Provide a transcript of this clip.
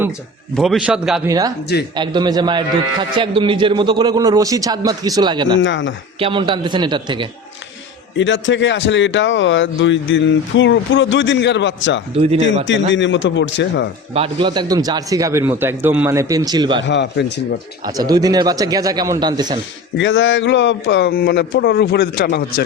ভবিষ্যৎ গাভী না? জি। একদম এই যে মায়ের দুধ খাচ্ছে, একদম নিজের মতো করে, কোনো রশি ছাদমাত কিছু লাগে না। না না। কেমন টানতেছেন এটার থেকে? এটার থেকে আসলে এটাও 2 দিন, পুরো 2 দিনকার বাচ্চা। 2 দিনের বাচ্চা না? 3 দিনের মতো পড়ছে, হ্যাঁ। বাটগুলো তো একদম জার্সি গাভীর মতো, একদম মানে পেন্সিল বাট। হ্যাঁ, পেন্সিল বাট। আচ্ছা, 2 দিনের বাচ্চা, গেজা কেমন টানতেছেন? গেজা এগুলো মানে 15-র উপরে টানা হচ্ছে।